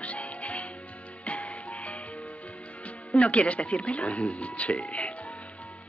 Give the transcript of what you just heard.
Sé. ¿No quieres decírmelo? Sí.